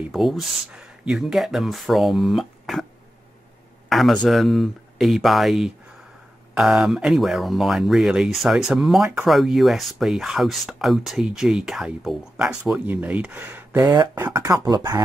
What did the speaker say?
Cables. You can get them from Amazon, eBay, anywhere online really. So it's a micro USB host OTG cable. That's what you need. They're a couple of pounds.